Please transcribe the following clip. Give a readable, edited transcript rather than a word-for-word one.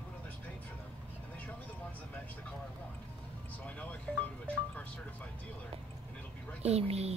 What others paid for them, and they show me the ones that match the car I want. So I know I can go to a TrueCar certified dealer, and it'll be right there. Amy.